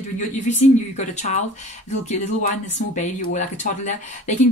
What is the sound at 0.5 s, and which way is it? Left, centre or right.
Speech, left.